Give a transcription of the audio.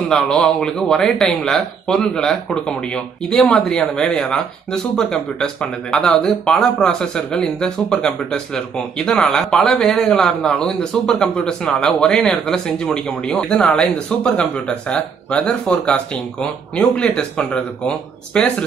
இருந்தாலும் அவங்களுக்கு ஒரே டைம்ல பொருள்களை கொடுக்க முடியும். இதே மாதிரியான வேலையை தான் இந்த சூப்பர் கம்ப்யூட்டர்ஸ் பண்ணுது. அதாவது பல ப்ராசஸர்கள் இந்த சூப்பர் கம்ப்யூட்டர்ஸ்ல இருக்கும். இதனால பல வேலைகளா இருந்தாலும் இந்த சூப்பர் கம்ப்யூட்டர்ஸ்னால ஒரே நேரத்துல செஞ்சு முடிக்க முடியும். இதனால இந்த சூப்பர் கம்ப்யூட்டர்ஸை வெதர் ஃபோர்காஸ்டிங்க்கும், நியூக்ளியர் டெஸ்ட் பண்றதுக்கும், ஸ்பேஸ்